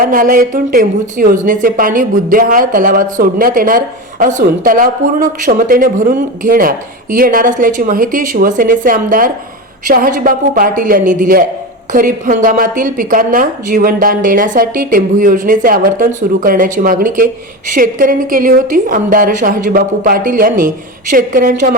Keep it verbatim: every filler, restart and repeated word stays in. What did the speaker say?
नाला येथून टेंभू योजनेचे पाणी बुद्धेहाळ तलावात सोडण्यात येणार असून तलाव पूर्ण क्षमतेने भरून घेण्यात येणार असल्याची माहिती शिवसेनेचे आमदार शहाजीबापू पाटील यांनी दिली आहे. खरीप हंगामातील पिकांना जीवनदान देण्यासाठी टेंभू योजनेचे आवर्तन सुरू करण्याची मागणी के शेतकऱ्यांनी केली होती. आमदार शहाजीबापू पाटील यांनी शेतकऱ्यांच्या.